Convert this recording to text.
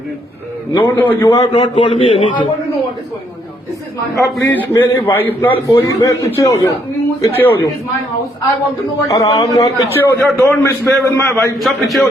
No, you have not told me anything. I Want to know what is going on here. This is my آ please, Mary wife نال کوئی میں پچھے ہو جاؤ، پچھے ہو جاؤ۔ It is my house. I want to know what is going on آرام نال پچھے ہو جاؤ۔ Don't misbehave with my wife. سب پچھے ہو۔